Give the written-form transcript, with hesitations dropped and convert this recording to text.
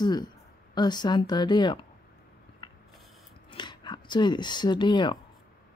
4，2、3得6。好，这里是6。